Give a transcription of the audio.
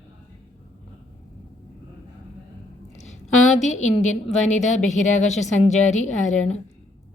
ആദ്യ ഇന്ത്യൻ വനിതാ ബഹിരാകാശ സഞ്ചാരി ആരാണ്?